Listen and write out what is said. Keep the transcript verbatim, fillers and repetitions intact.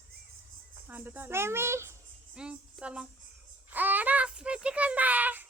അവന്റെ തല. മേമി. ഉം, തരണം. ഏടാ ഹോസ്പിറ്റൽ കണ്ടേ.